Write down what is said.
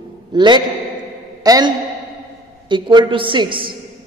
Let n equal to 6.